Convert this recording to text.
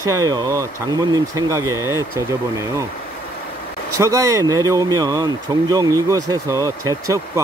취하여 장모님 생각에 젖어보네요. 처가에 내려오면 종종 이곳에서 재첩과